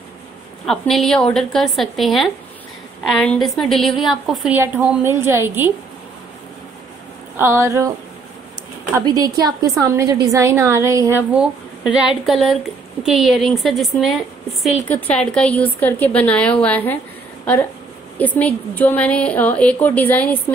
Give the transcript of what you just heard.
अपने लिए ऑर्डर कर सकते हैं। एंड इसमें डिलीवरी आपको free at home मिल जाएगी। और अभी देखिए आपके सामने जो डिज़ाइन आ रहे हैं वो रेड कलर के इयररिंग्स है, जिसमें सिल्क थ्रेड का यूज़ करके बनाया हुआ है। और इसमें जो मैंने एक और डिज़ाइन इसमें।